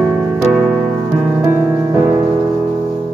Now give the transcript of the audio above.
(no speech)